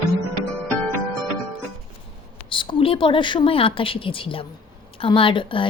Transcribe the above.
স্কুলে পড়ার সময় আঁকা শিখেছিলাম। আমার।